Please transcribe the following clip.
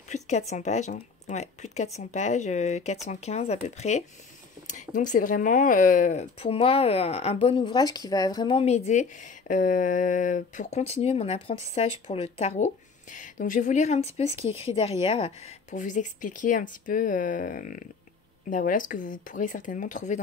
Plus de 400 pages, hein. Ouais, plus de 400 pages, 415 à peu près. Donc c'est vraiment pour moi un bon ouvrage qui va vraiment m'aider pour continuer mon apprentissage pour le tarot. Donc je vais vous lire un petit peu ce qui est écrit derrière pour vous expliquer un petit peu voilà ce que vous pourrez certainement trouver.